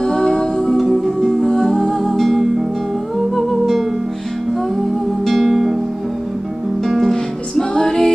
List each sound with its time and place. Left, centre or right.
0.0 s music: centre
0.7 s music: centre
1.5 s music: centre
1.8 s music: centre
3.3 s humming: centre
5.4 s music: centre
6.9 s music: centre
7.5 s music: centre